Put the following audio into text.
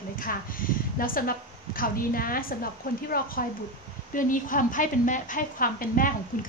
เลยค่ะ แล้วสำหรับข่าวดีนะสำหรับคนที่รอคอยบุตร เดือนนี้ความไพ่เป็นแม่ไพ่ความเป็นแม่ของคุณ